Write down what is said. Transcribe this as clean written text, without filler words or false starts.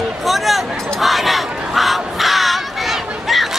ข้อหนึ่ง ข้อหนึ่งสองสาม